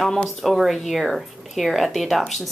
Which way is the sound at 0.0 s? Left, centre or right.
Centre.